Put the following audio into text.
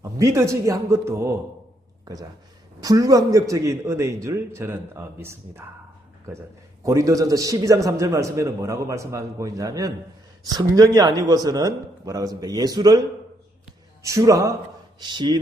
믿어지게 한 것도, 그죠? 불가항력적인 은혜인 줄 저는 믿습니다. 그죠? 고린도전서 12장 3절 말씀에는 뭐라고 말씀하고 있냐면 성령이 아니고서는 뭐라고 했습니까? 예수를 주라.